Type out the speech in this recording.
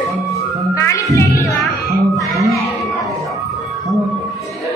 ఖాళీ ప్లేట్ ఇవ్వా?